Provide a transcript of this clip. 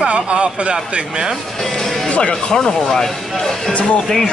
Off of that thing, man. It's like a carnival ride. It's a little dangerous.